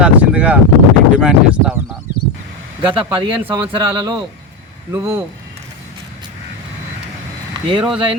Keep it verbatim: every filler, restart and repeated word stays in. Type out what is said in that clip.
నేను డిమాండ్ చేస్తూ ఉన్నాను. గత పదిహేను సంవత్సరాలలో నువ్వు ఏ రోజైనా.